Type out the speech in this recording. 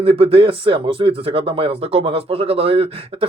Не БДСМ, розумієте, це одна моя знакома госпожа, когда говорит, это.